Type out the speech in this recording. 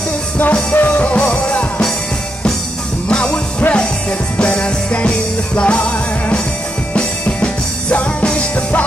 This no more. My wood press, it's gonna stain the floor. Tarnish the